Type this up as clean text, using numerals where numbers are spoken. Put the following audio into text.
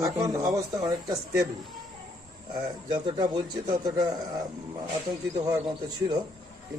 এখন অবস্থা অনেকটা স্টেবল, যতটা বলছি ততটা আতঙ্কিত হওয়ার মতো ছিল।